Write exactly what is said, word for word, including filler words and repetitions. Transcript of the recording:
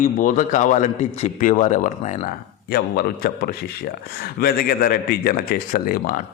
ఈ బోధ కావాలంటే చెప్పేవారు ఎవరినైనా? ఎవ్వరు చెప్పరు శిష్య. వెదగెదరటి జన చేస్తలేమా.